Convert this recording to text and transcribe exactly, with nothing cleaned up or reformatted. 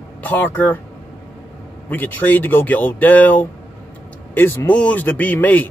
Parker. We could trade to go get Odell. It's moves to be made.